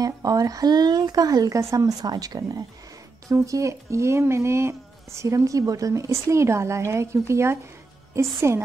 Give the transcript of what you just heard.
और हल्का हल्का सा मसाज करना है, क्योंकि ये मैंने सीरम की बोतल में इसलिए डाला है क्योंकि यार इससे ना।